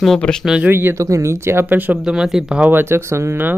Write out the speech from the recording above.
પ્રશ્ન જોઈએ તો કે નીચે આપેલ શબ્દોમાંથી ભાવવાચક સંજ્ઞા.